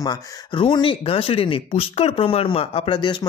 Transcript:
રૂની ગાંસડીની પુષ્કળ પ્રમાણમાં આપણા દેશમાં.